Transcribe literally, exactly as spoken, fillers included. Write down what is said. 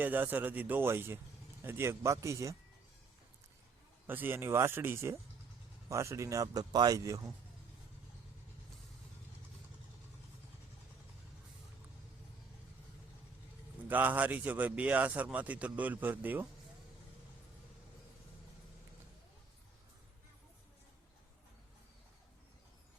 જ આસર હજી દોવાય છે, હજી એક બાકી છે. પછી એની વાસળી છે, વાસળીને આપણે પાઈ દેવું. ગા હારી છે ભાઈ, બે આસરમાંથી તો ડોલ ભરી દે.